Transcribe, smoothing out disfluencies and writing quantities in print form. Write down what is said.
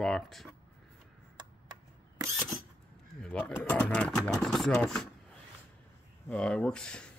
Locked. It automatically locks itself. It works.